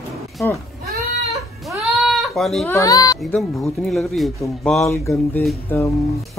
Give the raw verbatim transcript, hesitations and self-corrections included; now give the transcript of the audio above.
हाँ। पानी पानी, एकदम भूतनी लग रही हो तुम, बाल गंदे एकदम।